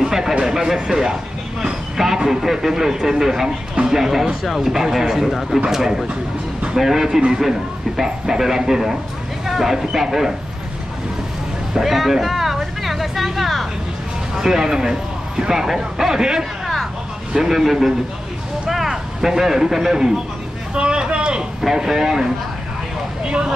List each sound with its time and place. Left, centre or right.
0.0 s a sound: centre
1.6 s speech: centre
11.7 s a sound: centre
14.3 s speech: centre
20.7 s speech: right
21.6 s speech: centre